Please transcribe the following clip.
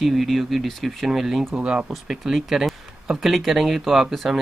Video की description में link होगा, आप उस पर क्लिक करें। अब क्लिक करेंगे तो आपके सामने।